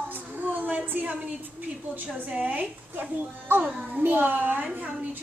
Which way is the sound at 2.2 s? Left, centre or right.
Right.